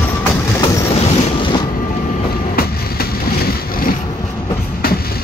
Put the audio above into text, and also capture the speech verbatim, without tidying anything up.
(no speech)